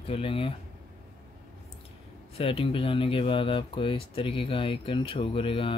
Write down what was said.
कर लेंगे। सेटिंग पे जाने के बाद आपको इस तरीके का आइकन शो करेगा।